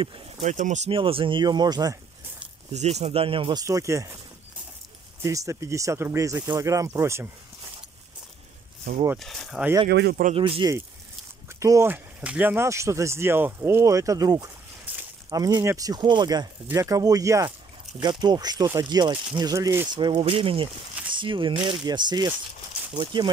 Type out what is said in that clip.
Поэтому смело за нее можно здесь, на Дальнем Востоке, 350 рублей за килограмм просим. Вот. А я говорил про друзей. Кто для нас что-то сделал, о, это друг. А мнение психолога, для кого я готов что-то делать, не жалея своего времени, сил, энергии, средств. Вот те мои.